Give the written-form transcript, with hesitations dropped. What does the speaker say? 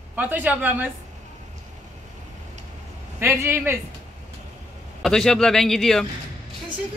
Fatoş ablamız. Tercihimiz. Fatoş abla, ben gidiyorum. Teşekkür.